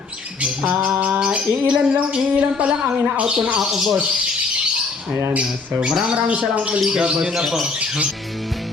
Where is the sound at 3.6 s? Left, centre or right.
Centre.